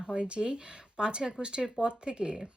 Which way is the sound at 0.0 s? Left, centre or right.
Right.